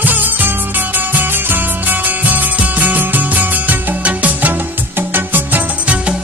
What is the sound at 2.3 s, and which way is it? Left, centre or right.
Music, right.